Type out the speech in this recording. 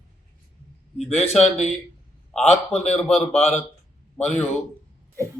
ఈ దేశాన్ని ఆత్మనిర్భర్ భారత్ మరియు.